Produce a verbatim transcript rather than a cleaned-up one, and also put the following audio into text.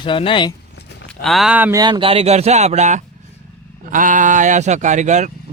છે નહીં. આ મેન કારીગર છે આપડા. આ આયા છે કારીગર.